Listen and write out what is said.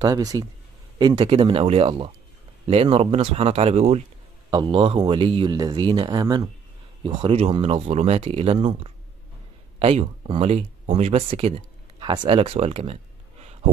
طيب يا سيدي، انت كده من أولياء الله، لأن ربنا سبحانه وتعالى بيقول: الله ولي الذين آمنوا يخرجهم من الظلمات إلى النور. أيوه، أمال إيه؟ ومش بس كده، هسألك سؤال كمان.